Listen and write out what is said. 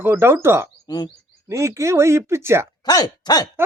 నాకు డౌట్. నీకు 1000 ఇప్పించా.